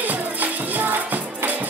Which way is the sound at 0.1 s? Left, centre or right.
Right.